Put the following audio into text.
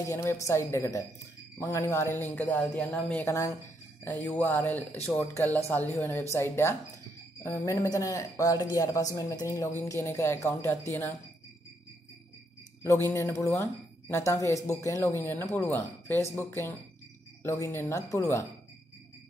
කියන වෙබ්සයිට් එකට. මං අනිවාර්යෙන් ලින්ක් දාලා තියන්නම්. මේක නම් URL short කරලා සල්ලි හොයන වෙබ්සයිට් එකක්. මෙන්න මෙතන ඔයාලට ගියාට පස්සේ මෙන්න මෙතනින් ලොගින් කියන එක ඇකවුන්ට් එකක් තියෙනවා. ලොගින් වෙන්න පුළුවන්. නැත්නම් Facebook එකෙන් ලොගින් වෙන්න පුළුවන්. Facebook එකෙන් ලොගින් වෙන්නත් පුළුවන්.